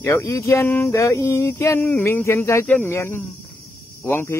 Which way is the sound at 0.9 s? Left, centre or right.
Left.